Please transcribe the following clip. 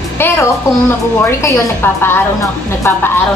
Pero kung nag-worry kayo, nagpapaaraw.